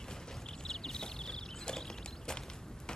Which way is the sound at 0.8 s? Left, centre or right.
Centre.